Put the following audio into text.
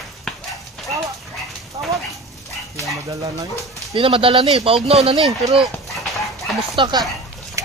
Tawag. Kaya madala na yun. Di na madala ni, paugnaw na ni, pero kamusta ka?